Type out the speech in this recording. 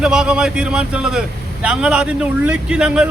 ഭാഗമായി തീരുമാനിച്ചിട്ടുള്ളത്. ഞങ്ങൾ അതിന്റെ ഉള്ളിക്ക് ഞങ്ങൾ.